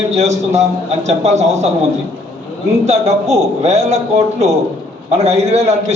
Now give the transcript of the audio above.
చేస్తున్నాం అని చెప్పాల్సిన అవసరం ఉంది. ఇంత డబ్బు వేల కోట్లు మనకు 5,000 అనిపిస్తుంది.